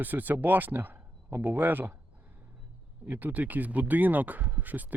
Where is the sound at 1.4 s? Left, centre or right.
Right.